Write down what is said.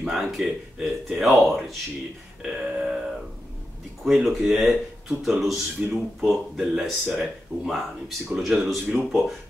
Ma anche teorici, di quello che è tutto lo sviluppo dell'essere umano. In psicologia dello sviluppo